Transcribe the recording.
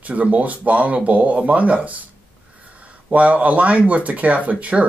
to the most vulnerable among us. While aligned with the Catholic Church,